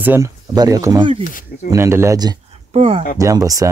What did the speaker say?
Zenu, habari yako mama? Unaendeleaje? Poa. Jambo sana.